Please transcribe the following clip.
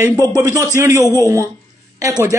Gbogbo ibi tí wọ́n ti ń rí owó wọn, ẹ kò jẹ́.